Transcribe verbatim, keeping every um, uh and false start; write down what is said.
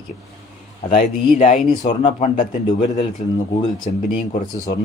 അതായത് ഈ ലായനി സ്വർണ്ണപ്പണ്ടത്തിന്റെ ഉപരിതലത്തിൽ നിന്ന് കൂടുതൽ ചെമ്പിനെയും കുറച്ച് സ്വർണ്ണ.